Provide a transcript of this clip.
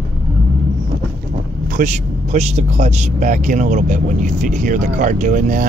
Push the clutch back in a little bit when you hear the car doing that.